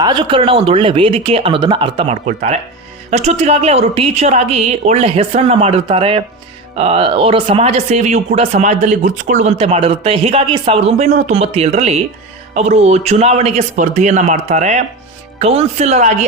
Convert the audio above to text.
ರಾಜಕಾರಣ ಒಂದು ಒಳ್ಳೆ ವೇದಿಕೆ ಅನ್ನೋದನ್ನು ಅರ್ಥ ಮಾಡ್ಕೊಳ್ತಾರೆ. ಅಷ್ಟೊತ್ತಿಗಾಗಲೇ ಅವರು ಟೀಚರ್ ಆಗಿ ಒಳ್ಳೆ ಹೆಸರನ್ನ ಮಾಡಿರ್ತಾರೆ. ಅವರ ಸಮಾಜ ಸೇವೆಯು ಕೂಡ ಸಮಾಜದಲ್ಲಿ ಗುರುತಿಸಿಕೊಳ್ಳುವಂತೆ ಮಾಡಿರುತ್ತೆ. ಹೀಗಾಗಿ 1997ರಲ್ಲಿ ಅವರು ಚುನಾವಣೆಗೆ ಸ್ಪರ್ಧೆಯನ್ನು ಮಾಡ್ತಾರೆ. ಕೌನ್ಸಿಲರ್ ಆಗಿ.